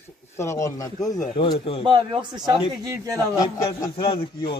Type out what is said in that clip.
Ustalar olinadi o'zi. To'g'ri, to'g'ri. Bor, yo'qsa shapka kiyib kelaman. Kepkasini сразу kiyib.